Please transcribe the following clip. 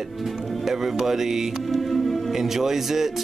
everybody enjoys it.